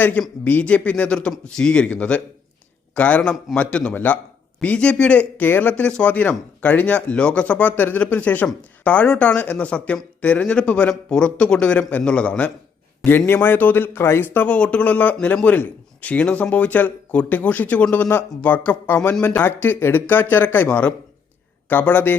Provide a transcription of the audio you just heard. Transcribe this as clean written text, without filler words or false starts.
ആയിരിക്കും ബിജെപി നേതൃത്വം സ്വീകരിക്കുന്നത്. കാരണം മറ്റൊന്നുമല്ല, ബിജെപിയുടെ കേരളത്തിലെ സ്വാധീനം കഴിഞ്ഞ ലോക്സഭാ തെരഞ്ഞെടുപ്പിന് ശേഷം താഴോട്ടാണ് എന്ന സത്യം തെരഞ്ഞെടുപ്പ് ഫലം പുറത്തു കൊണ്ടുവരും എന്നുള്ളതാണ്. ഗണ്യമായ തോതിൽ ക്രൈസ്തവ വോട്ടുകളുള്ള നിലമ്പൂരിൽ ക്ഷീണം സംഭവിച്ചാൽ കൊട്ടിഘോഷിച്ചു കൊണ്ടുവന്ന വഖഫ് അമെൻമെന്റ് ആക്ട് എടുക്കാച്ചരക്കായി മാറും. കപട.